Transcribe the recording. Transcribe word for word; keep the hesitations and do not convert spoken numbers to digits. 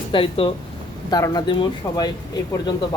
বিস্তারিত ধারণা দেবো। সবাই এই পর্যন্ত।